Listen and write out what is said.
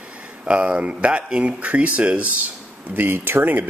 That increases the turning